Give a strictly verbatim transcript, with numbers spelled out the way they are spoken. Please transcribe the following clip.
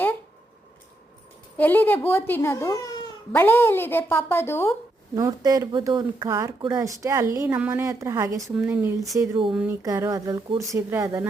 ಎಲ್ಲಿದೆ ಬೋ ತಿನ್ನೋದು? ಬಳೆ ಎಲ್ಲಿದೆ ಪಾಪದು? ನೋಡ್ತಾ ಇರ್ಬೋದು, ಒಂದು ಕಾರ್ ಕೂಡ ಅಷ್ಟೇ. ಅಲ್ಲಿ ನಮ್ಮನೆ ಹತ್ರ ಹಾಗೆ ಸುಮ್ಮನೆ ನಿಲ್ಲಿಸಿದ್ರು ಓಮ್ನಿ ಕಾರು. ಅದ್ರಲ್ಲಿ ಕೂರಿಸಿದ್ರೆ ಅದನ್ನು.